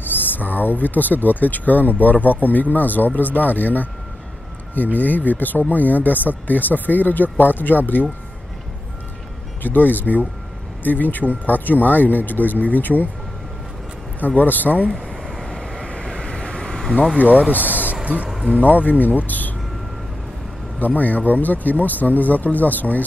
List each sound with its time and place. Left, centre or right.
0.0 s speech: left
4.9 s speech: left
9.6 s speech: left
14.2 s speech: left
14.9 s a sound: centre
15.9 s vehicle: left
17.5 s speech: left
18.0 s speech: right
18.6 s speech: left
20.8 s speech: left